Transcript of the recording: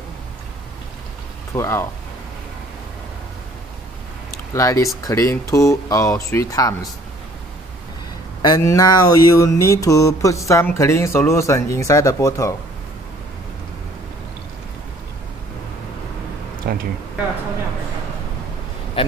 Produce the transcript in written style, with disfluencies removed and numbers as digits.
Pull out. Like this, clean 2 or 3 times. And now you need to put some clean solution inside the bottle. 暂停。 And